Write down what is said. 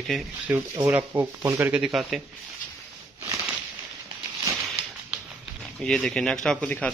देखें सूट और आपको ओपन करके दिखाते हैं। ये देखें नेक्स्ट आपको दिखाते।